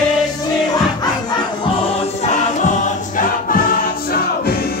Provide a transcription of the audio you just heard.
Jeździła, oczka w oczka patrzały.